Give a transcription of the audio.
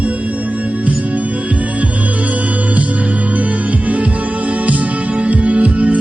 (no speech)